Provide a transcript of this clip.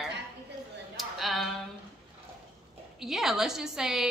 Yeah, let's just say